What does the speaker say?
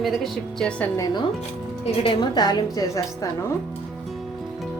మీదకి షిఫ్ట్ చేశాను నేను. ఇక్కడేమో తాలింపు చేసేస్తాను.